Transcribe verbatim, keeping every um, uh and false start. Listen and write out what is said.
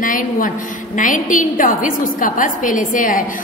Nine one nineteen toffees उसका पास पहले से है।